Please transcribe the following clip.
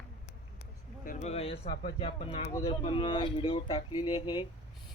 तर बघा, या सापाची आपण अगोदर पण व्हिडिओ टाकलेली आहे.